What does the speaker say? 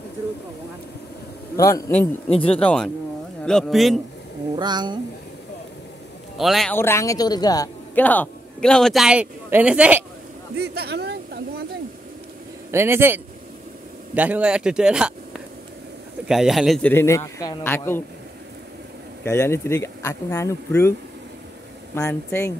Jero terowongan. Ron ning jero terowongan. Lho bin Kurang. Oleh orange curiga. Iki lho bocah. Rene sik. Ndi tak anu tak nggo mancing. Rene sik. Ndasmu kaya dedek rak. Gayane jerene aku. Gayane jere aku nganu, Bro. Mancing.